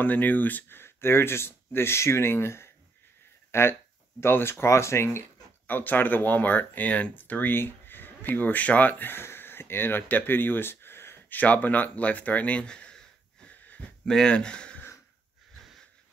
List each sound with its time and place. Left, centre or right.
0.0 s speech: left
4.6 s speech: left
5.7 s speech: left
11.3 s speech: left